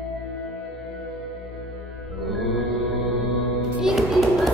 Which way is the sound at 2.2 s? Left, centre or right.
Centre.